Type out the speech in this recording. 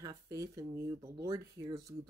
Have faith in you. The Lord hears you.